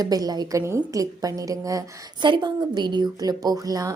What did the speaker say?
Bell ஐக்கனையும் click பண்ணிடுங்க. சரி வாங்க வீடியோக்குள்ளே போகலாம்.